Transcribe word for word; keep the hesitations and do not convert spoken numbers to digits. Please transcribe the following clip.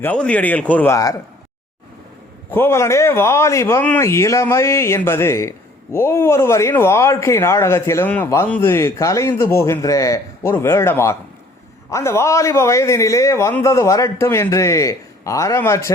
கவுந்தியடிகள் கூறுவார், கோவலனே, வாலிபம் இளமை என்பது ஒவ்வொருவரின் வாழ்க்கை நாடகத்திலும் வந்து கலைந்து போகின்ற ஒரு வேடமாகும். அந்த வாலிப வயதினிலே வந்தது வரட்டும் என்று அறமற்ற.